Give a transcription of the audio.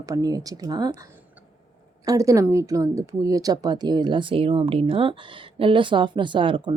பண்ணி வச்சுக்கலாம். அடுத்து நம்ம வீட்டில் வந்து பூரியோ சப்பாத்தியோ இதெல்லாம் செய்கிறோம் அப்படின்னா நல்லா சாஃப்ட்னஸாக இருக்கணும்.